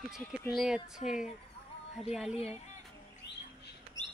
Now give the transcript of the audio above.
पीछे कितने अच्छे हरियाली है।